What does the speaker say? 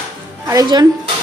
আরেকজন।